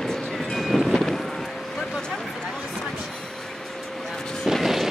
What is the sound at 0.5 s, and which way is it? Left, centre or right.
Train, centre.